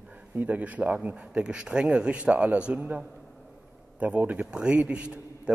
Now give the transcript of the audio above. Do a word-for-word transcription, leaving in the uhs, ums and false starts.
Niedergeschlagen, der gestrenge Richter aller Sünder. Da wurde gepredigt, da